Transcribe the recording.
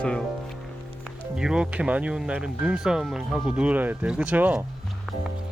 이렇게 많이 온 날은 눈싸움을 하고 놀아야 돼요. 그쵸?